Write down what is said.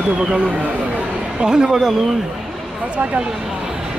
Cadê o vagalume? Olha o vagalume. Olha os vagalumes.